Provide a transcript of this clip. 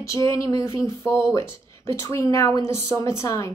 Journey moving forward between now and the summertime.